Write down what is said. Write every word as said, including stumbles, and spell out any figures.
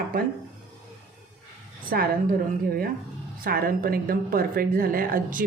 आपण सारण भरून घेऊया. सारण पण एकदम परफेक्ट झालं आहे. अजिबात.